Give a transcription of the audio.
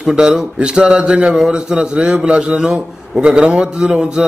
చేసుకుంటారు. ఇష్టారాజ్యంగా వ్యవహరిస్తున్న శ్రేయోభిలాషులను ఒక క్రమపద్ధతిలో ఉంచడానికి.